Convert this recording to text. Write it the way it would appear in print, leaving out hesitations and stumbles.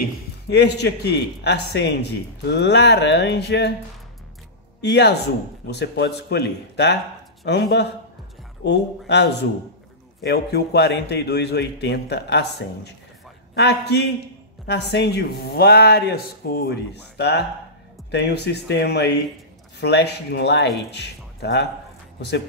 Este aqui acende laranja e azul. Você pode escolher, tá? Âmbar ou azul. É o que o 4280 acende. Aqui acende várias cores, tá? Tem o sistema aí Flashing Light, tá? Você